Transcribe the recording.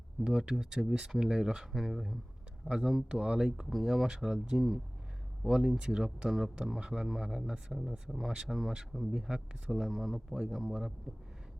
দোয়াটি হচ্ছে বিসমিল্লাহির রহমানির রহিম। আজান্তু আলাইকুম ইয়ামাশারাল জিন্নি ওয়াল ইনসি রপ্তান রপ্তান মাহলান মাহলান নাসরান নাসরান মাশান মাশান বিহাক্কি সুলাইমান পয়গাম্বর আপনি।